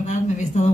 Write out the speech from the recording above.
Me había estado.